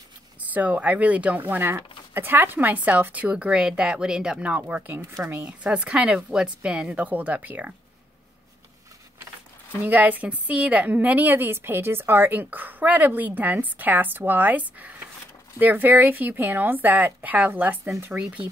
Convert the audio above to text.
So I really don't want to attach myself to a grid that would end up not working for me. So that's kind of what's been the holdup here. And you guys can see that many of these pages are incredibly dense cast-wise. There are very few panels that have less than 3 people.